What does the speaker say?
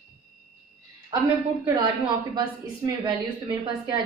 अब मैं पुट करा रही हूँ आपके पास इसमें वैल्यूज, तो मेरे पास क्या आ